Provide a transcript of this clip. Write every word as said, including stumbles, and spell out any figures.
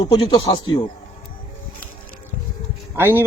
উপযুক্ত শাস্তি হোক। আইনি।